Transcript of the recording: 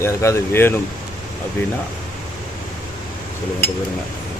யாருக்காவது வேணும் அப்படின்னா சொல்லுங்கள். பாருங்க.